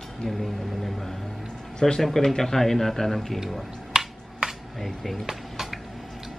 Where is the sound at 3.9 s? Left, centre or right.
Centre.